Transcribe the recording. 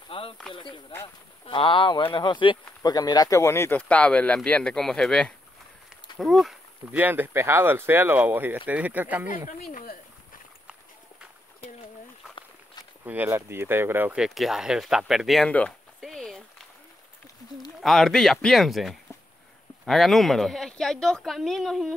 Ah, que la quebrada. Ah, bueno, eso sí, porque mira qué bonito está el ambiente, cómo se ve. Bien despejado el cielo, babos. Y te dije que el camino. El camino. Quiero ver. Uy, la ardillita yo creo que se está perdiendo. Sí. Ah, ardilla, piense. Haga números. Es que hay dos caminos y no.